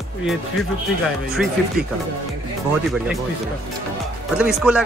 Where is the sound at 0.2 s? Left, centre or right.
Centre.